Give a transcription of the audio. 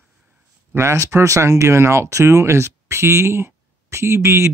Last person I'm giving out to is PBWA.